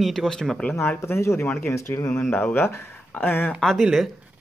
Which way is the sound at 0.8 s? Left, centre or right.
Left.